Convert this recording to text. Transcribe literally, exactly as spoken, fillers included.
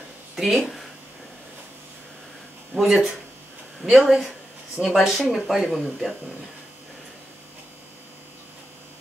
Три. Будет белый с небольшими палевыми пятнами.